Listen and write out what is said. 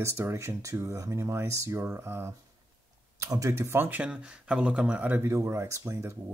This direction to minimize your objective function. Have a look at my other video where I explained that.